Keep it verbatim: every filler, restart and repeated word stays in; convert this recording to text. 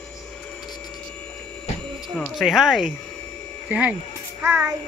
Oh, say hi. Say hi. Hi.